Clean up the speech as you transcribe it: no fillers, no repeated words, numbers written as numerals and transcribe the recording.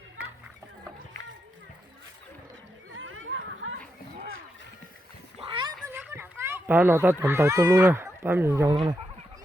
Pab no tab tom ntaus tuj lub na, pab me nyuam yaus no na.